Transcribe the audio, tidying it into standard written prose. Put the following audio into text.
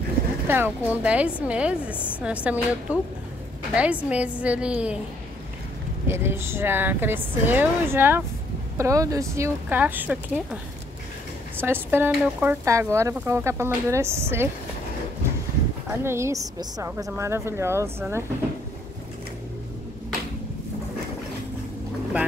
Então, com 10 meses, nós estamos em outubro, 10 meses ele já cresceu, já produziu o cacho aqui, ó. Só esperando eu cortar agora pra colocar pra amadurecer. Olha isso, pessoal, coisa maravilhosa, né?